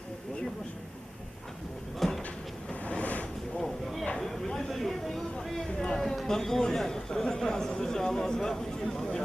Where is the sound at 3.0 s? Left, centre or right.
Left.